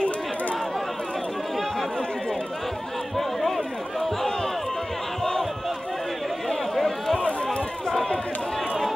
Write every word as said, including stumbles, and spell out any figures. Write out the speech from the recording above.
Vergogna! Vergogna! Lo Stato che